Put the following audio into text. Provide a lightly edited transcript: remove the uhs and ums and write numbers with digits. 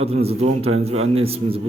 Adınızı, doğum tarihinizi ve anne isminizi.